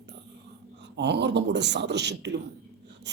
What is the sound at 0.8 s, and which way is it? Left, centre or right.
Speech, right.